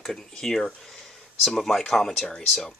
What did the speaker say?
Couldn't hear some of my commentary. So.